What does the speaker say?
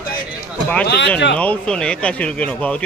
5981 રૂપિયાનો ભાવ થયો.